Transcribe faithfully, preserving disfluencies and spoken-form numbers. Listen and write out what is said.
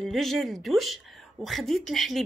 Le gel douche وخديت الحليب.